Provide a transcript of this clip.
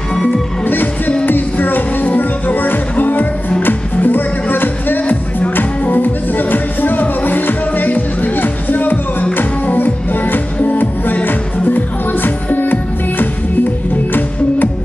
Please tip these girls. These girls are working hard. They're working for the tips. This is a free show, but we need donations to keep the show going. Right here.